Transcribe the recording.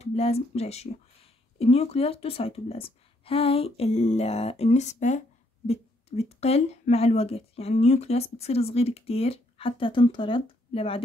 Plasm ratio، ال nuclear to cytoplasm، هاي النسبة بتقل مع الوقت، يعني ال nucleus بتصير صغير كتير حتى تنطرد لبعدين.